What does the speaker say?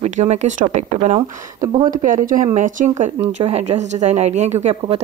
Video मैं किस topic पे बनाऊं। तो बहुत प्यारे जो है मैचिंग जो है dress design idea है, क्योंकि आपको पता।